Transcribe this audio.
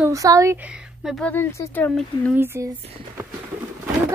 So sorry, my brother and sister are making noises. You